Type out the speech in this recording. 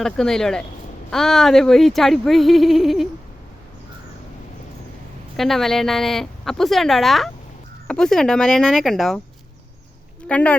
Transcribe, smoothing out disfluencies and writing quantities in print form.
നടക്കുന്നതിലൂടെ. ആ അതെ പോയി, ചാടിപ്പോയി. കണ്ടോ മലയണ്ണാനെ? അപ്പൂസ് കണ്ടോടാ? അപ്പൂസ് കണ്ടോ മലയണ്ണാനെ? കണ്ടോ? കണ്ടോ?